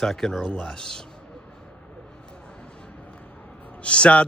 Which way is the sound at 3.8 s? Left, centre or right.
Left.